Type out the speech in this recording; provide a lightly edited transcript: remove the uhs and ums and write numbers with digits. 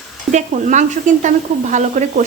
দেখুন মাংস কিন্তু আমি খুব ভালো করে।